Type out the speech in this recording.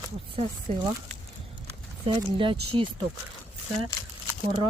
Оце сила. Це для чисток. Це кора.